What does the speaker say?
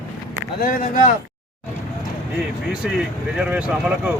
అదేవిధంగా ఈ BC reservation అమలుకు.